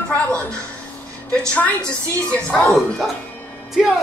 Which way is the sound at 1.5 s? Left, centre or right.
Centre.